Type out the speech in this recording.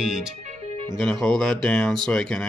I'm gonna hold that down so I can